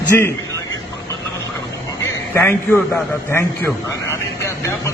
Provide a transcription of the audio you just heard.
Ji. लगेच बंदोबस्त करतो, okay? Thank you दादा, thank you. आणि त्या त्या.